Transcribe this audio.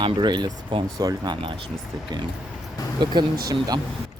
Burayla sponsorluk anlaşması yapayım. Bakalım şimdi.